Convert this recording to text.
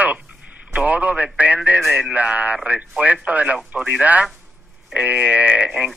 Todo depende de la respuesta de la autoridad en